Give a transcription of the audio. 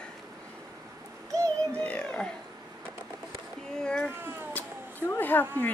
There. Here. You're happy.